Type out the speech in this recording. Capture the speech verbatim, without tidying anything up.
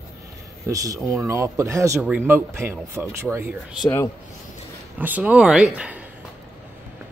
This is on and off, but it has a remote panel, folks, right here. So I said, all right.